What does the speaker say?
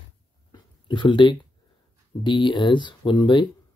If we'll take d as 1 by